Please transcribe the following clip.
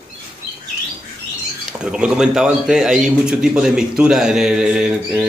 Pero como he comentado antes, hay muchos tipos de mixtura en el